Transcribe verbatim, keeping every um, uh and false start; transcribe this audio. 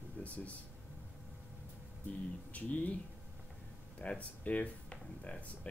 This is E G, that's F, and that's